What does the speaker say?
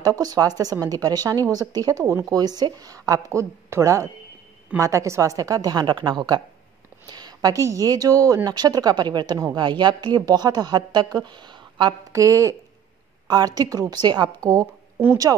को स्वास्थ्य संबंधी परेशानी हो सकती है, तो उनको इससे आपको थोड़ा माता के स्वास्थ्य का ध्यान रखना होगा। बाकी ये जो नक्षत्र का परिवर्तन होगा ये आपके लिए बहुत हद तक आपके आर्थिक रूप से आपको ऊंचा।